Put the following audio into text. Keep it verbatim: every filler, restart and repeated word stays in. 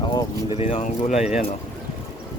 Ako, bumili ng gulay, ayan oh.